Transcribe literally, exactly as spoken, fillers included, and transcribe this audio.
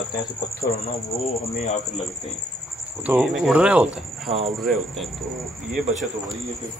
हैं, ऐसे पत्थर हो ना, वो हमें आकर लगते हैं। तो उड़ रहे होते हैं। हाँ, उड़ रहे होते हैं, तो ये बचत हो रही है कि।